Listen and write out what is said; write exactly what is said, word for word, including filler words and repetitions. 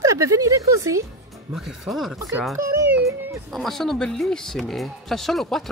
Potrebbe venire così. Ma che forza! Ma che carini! Oh, ma sono bellissimi! Cioè, solo quattro.